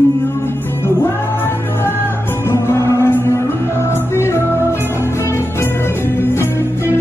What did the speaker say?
The one I love, the one I never loved at all.